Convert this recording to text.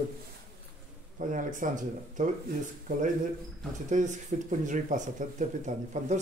Panie Aleksandrze, to jest kolejny, znaczy to jest chwyt poniżej pasa, te pytanie. Pan